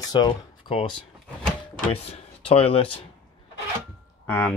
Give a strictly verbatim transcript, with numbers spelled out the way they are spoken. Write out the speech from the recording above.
So, of course, with toilet and